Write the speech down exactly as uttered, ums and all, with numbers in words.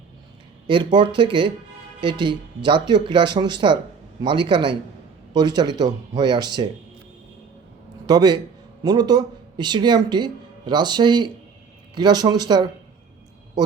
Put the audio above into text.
এরপর থেকে এটি জাতীয় ক্রীড়া সংস্থার মালিকানায় পরিচালিত হয়ে আসছে। তবে মূলত স্টেডিয়ামটি রাজশাহী ক্রীড়া সংস্থার।